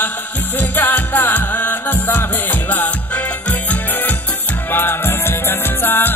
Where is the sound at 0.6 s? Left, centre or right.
Left.